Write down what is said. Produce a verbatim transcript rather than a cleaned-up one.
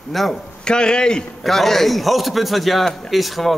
Nou. Carré. Carré. Het hoogtepunt van het jaar is gewoon.